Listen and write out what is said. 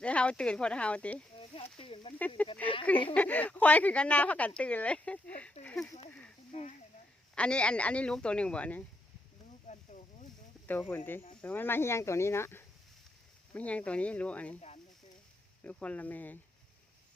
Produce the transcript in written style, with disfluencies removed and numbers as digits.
ได้เฮาตื่นพอเฮาติ เออถ้าตื่นมันตื่นกันนะ ควายขึ้นกันหน้าพากันตื่นเลย ตื่นก็ตื่นกันนะเนาะ อันนี้ลูกตัวหนึ่งบ่อันนี้ ลูกอันโตหูลูก ตัวหุ่นติเออมันมาเฮียงตัวนี้เนาะมาเฮียงตัวนี้ลูกอันนี้ กันซื่อ ลูกคนละแม่